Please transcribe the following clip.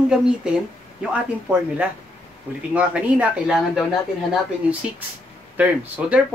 Gamitin yung ating formula. Ulitin ko nga kanina, kailangan daw natin hanapin yung 6 terms. So therefore,